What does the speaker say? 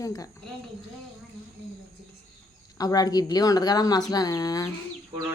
ఇంకా. రెండు ఇడ్లీలు ఏమన్నా, రెండు బజ్జీలు. అప్పుడు ఆడికి ఇడ్లీ ఉండదు కదమ్మా అసలు.